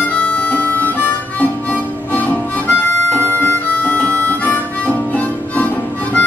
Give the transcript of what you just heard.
(no speech)